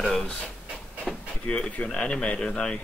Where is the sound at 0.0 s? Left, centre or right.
Centre.